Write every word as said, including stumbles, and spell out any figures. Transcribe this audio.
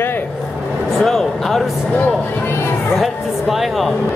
Okay, so out of school, we're headed to Spy Hop.